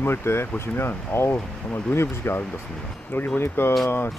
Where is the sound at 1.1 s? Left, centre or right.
Left.